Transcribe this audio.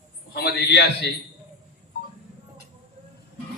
Mohammed Ilyasi.